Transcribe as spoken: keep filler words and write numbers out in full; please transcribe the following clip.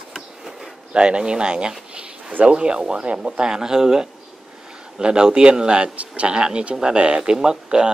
Đây nó như thế này nhé. Dấu hiệu của thermostat nó hư ấy là đầu tiên là chẳng hạn như chúng ta để cái mức.